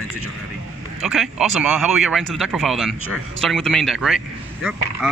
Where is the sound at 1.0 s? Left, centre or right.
Centre.